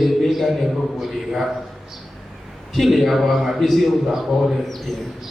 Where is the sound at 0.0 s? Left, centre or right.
Centre.